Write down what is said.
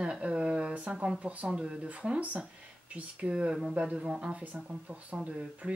50% de fronce, puisque mon bas devant 1 fait 50% de plus.